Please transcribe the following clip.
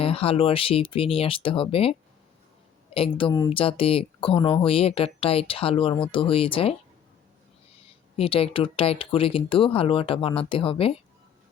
হালুয়ার শেপে নিয়ে আসতে হবে, একদম যাতে ঘন হয়ে একটা টাইট হালুয়ার মতো হয়ে যায়। এটা একটু টাইট করে কিন্তু হালুয়াটা বানাতে হবে।